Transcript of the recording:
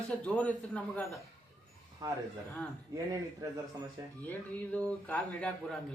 ಜೋರ್ ಇತ್ತು ನಮಗದ. ಹಾ ರೀ ಸರ್. ಏನೇನ್ ಇತ್ರಿ ಸರ್ ಸಮಸ್ಯೆ? ಏನ್ರಿ ಇದು, ಕಾಲ್ ನಡ್ಯಾಕ ಬರಂಗಿಲ್ಲ.